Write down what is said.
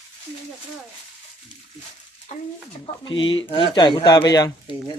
อันนี้เฉพาะ พี่จ่ายคุณตาไปยัง 4 เมตร